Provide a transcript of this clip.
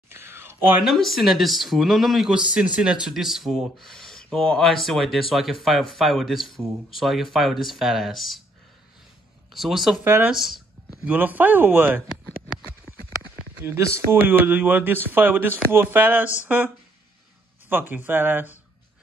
Alright, let me send at this fool. No, let me go send that to this fool. Oh, I see right there, so I can fight with this fool. So I can fight with this fat ass. So what's up, fat ass? You wanna fight or what? You this fool, you want this fight with this fool, fat ass, huh? Fucking fat ass.